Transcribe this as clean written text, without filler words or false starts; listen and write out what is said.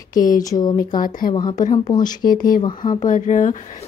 के जो मिकात है वहाँ पर हम पहुँच गए थे। वहाँ पर।